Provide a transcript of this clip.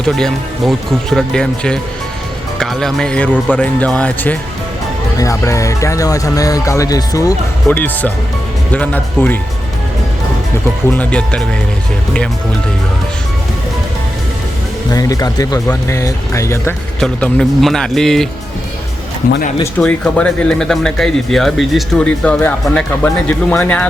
તો ડેમ બહુ જ ખૂબસૂરત ડેમ છે. કાલે અમે એ રોડ પર રહીને જવાના છે. અહીં આપણે ક્યાં જવાના છે? અમે કાલે જઈશું ઓડિશા, જગન્નાથપુરી. દેખો, ફૂલ નદી અત્યારે વહી રહી છે, ડેમ ફૂલ થઈ ગયો છે. અહીં કાર્તિક ભગવાનને આવી ગયા હતા. ચલો, તમને મને આટલી સ્ટોરી ખબર હતી એટલે મેં તમને કહી દીધી. હવે બીજી સ્ટોરી તો હવે આપણને ખબર નહીં, જેટલું મને ત્યાં.